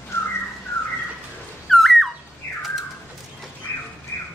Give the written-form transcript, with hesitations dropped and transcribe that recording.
(no speech)